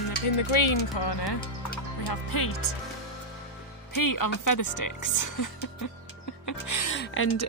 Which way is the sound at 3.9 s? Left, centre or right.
Left.